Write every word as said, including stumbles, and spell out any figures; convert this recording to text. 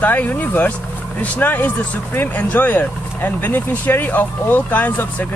Entire universe, Krishna is the supreme enjoyer and beneficiary of all kinds of sacrifice.